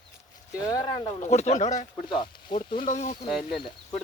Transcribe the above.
കൊടുത്തുണ്ടോ അവിടെ? പിടുത്തോ? കൊടുത്തുണ്ടോ നോക്കുന്നു. ഇല്ല ഇല്ല.